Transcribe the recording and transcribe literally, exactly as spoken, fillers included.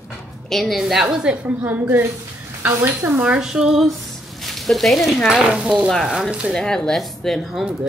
And then that was it from HomeGoods. I went to Marshall's, but they didn't have a whole lot. Honestly, they had less than HomeGoods.